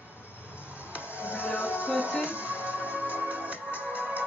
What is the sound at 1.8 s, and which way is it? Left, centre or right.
Music, right.